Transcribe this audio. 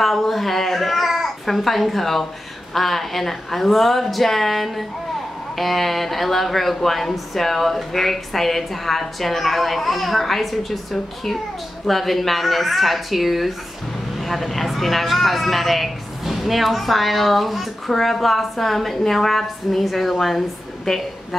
Bobblehead from Funko, and I love Jen, and I love Rogue One, so very excited to have Jen in our life, and her eyes are just so cute. Love and Madness tattoos. I have an Espionage Cosmetics nail file, Sakura Blossom nail wraps, and these are the ones that